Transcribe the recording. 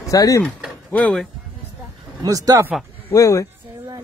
Salimu, wewe? Mustafa, wewe?